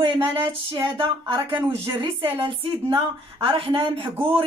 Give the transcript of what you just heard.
المهم أنا هادشي هذا راه كنوجه رسالة لسيدنا، راه حنا محقورين.